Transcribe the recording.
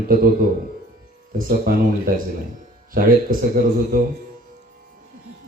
उलटत होतो तसं पान उलटायचं नाही. शाळेत कसं करत होतो?